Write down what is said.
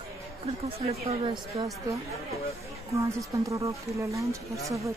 Cred că o să le probez pe astea, cum am zis, pentru rochiile lungi, dar să văd.